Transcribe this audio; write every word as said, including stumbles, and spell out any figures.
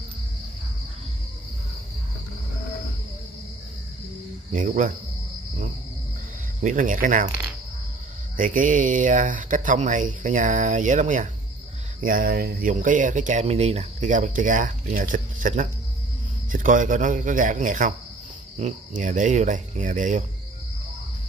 Nhà rút lên. Biết nó nghẹt cái nào. Thì cái cách thông này cả nhà dễ lắm cả nhà. Nhà dùng cái cái chai mini nè, cái ga chai ga, nhà xịt xịt nó, xịt coi coi nó có ga có nghẹt không. Nhà để vô đây, nhà để vô.